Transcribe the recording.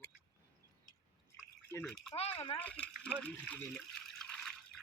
என்ன? போங்க, மேல. வீட்டுக்கு.